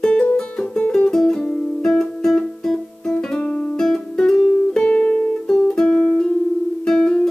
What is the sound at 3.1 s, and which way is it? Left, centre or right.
Guitar, centre.